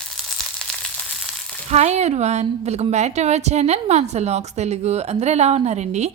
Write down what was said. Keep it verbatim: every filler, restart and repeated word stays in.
Hi everyone, welcome back to our channel Manasa Vlogs Telugu. అందరూ ఎలా ఉన్నారండి?